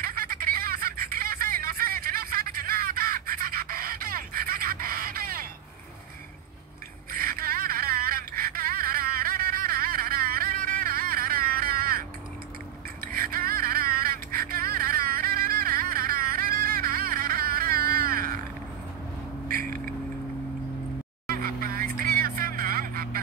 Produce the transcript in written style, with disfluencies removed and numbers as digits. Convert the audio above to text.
Respeita criança, criança é inocente, não sabe de nada. Vagabundo, vagabundo. Rapaz, criança não, rapaz.